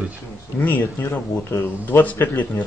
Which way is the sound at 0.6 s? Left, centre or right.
Left.